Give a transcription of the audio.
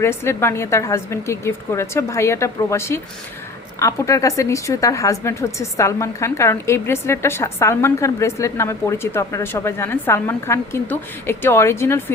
Bracelet বানিয়ে তার হাজব্যান্ডকে গিফট করেছে। ভাইয়াটা প্রবাসী, আপুটার কাছে নিশ্চয়ই তার হাজব্যান্ড হচ্ছে সালমান খান, কারণ এই ব্রেসলেটটা সালমান খান ব্রেসলেট নামে পরিচিত, আপনারা সবাই জানেন। সালমান খান কিন্তু একটি অরিজিনাল।